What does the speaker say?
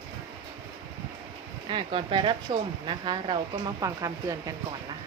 ก่อนไปรับชมนะคะ เราก็มาฟังคำเตือนกันก่อนนะคะ